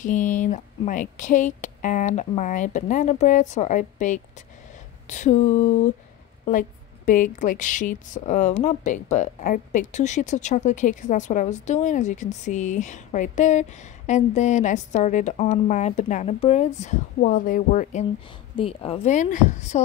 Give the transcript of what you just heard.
My cake and my banana bread. So I baked two like big like sheets of, not big, but I baked two sheets of chocolate cake because that's what I was doing, as you can see right there. And then I started on my banana breads while they were in the oven. So